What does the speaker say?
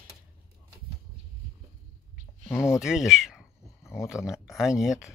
Ну вот видишь, вот она. А нет.